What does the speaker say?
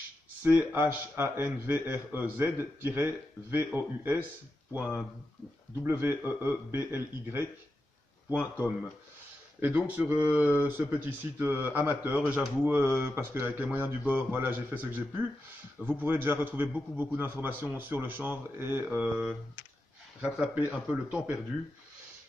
chanvrez-vous.weebly.com. Et donc sur ce petit site amateur, j'avoue, parce qu'avec les moyens du bord, voilà, j'ai fait ce que j'ai pu. Vous pourrez déjà retrouver beaucoup, beaucoup d'informations sur le chanvre et rattraper un peu le temps perdu.